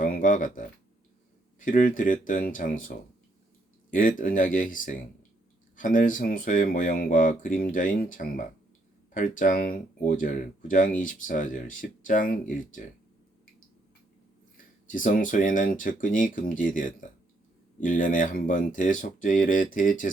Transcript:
다음과 같다. 피를 드렸던 장소, 옛 언약의 희생, 하늘 성소의 모형과 그림자인 장막, 8장 5절, 9장 24절, 10장 1절. 지성소에는 접근이 금지되었다. 1년에 한 번 대속죄일에.